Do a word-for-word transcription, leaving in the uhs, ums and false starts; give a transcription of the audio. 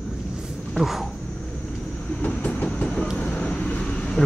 Aduh.